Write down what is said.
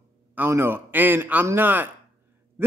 I don't know. And I'm not,